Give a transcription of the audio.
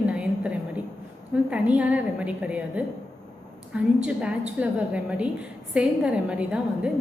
Ninth remedy. தனியான remedy கிடையாது. 5 batch flower remedy சேர்ந்த ரெமடி தான் வந்து.